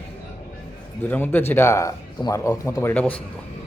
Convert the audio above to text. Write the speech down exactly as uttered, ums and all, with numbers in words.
দুটার মধ্যে যেটা তোমার তোমার তোমার এটা পছন্দ।